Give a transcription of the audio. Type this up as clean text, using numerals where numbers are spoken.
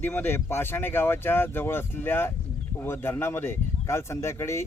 मध्ये पाषाणे गावाच्या जवळ असलेल्या व धरणामध्ये काल संध्याकाळी.